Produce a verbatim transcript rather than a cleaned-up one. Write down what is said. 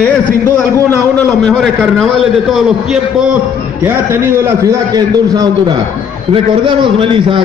Es sin duda alguna uno de los mejores carnavales de todos los tiempos que ha tenido la ciudad que endulza Honduras. Recordemos, Melissa.